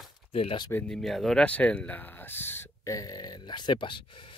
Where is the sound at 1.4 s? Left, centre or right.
Centre.